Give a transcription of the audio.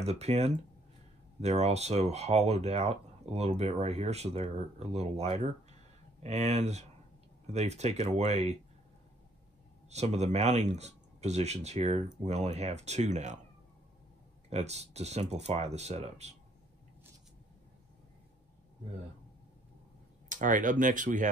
The pin, they're also hollowed out a little bit right here, so they're a little lighter. And they've taken away some of the mounting positions here. We only have two now. That's to simplify the setups. Yeah. All right, up next we have